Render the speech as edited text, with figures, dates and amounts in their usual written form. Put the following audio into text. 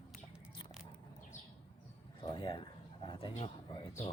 So ayan, nakita nyo. O, ito.